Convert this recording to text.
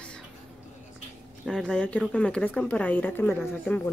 La verdad ya quiero que me crezcan para ir a que me las saquen bonitas.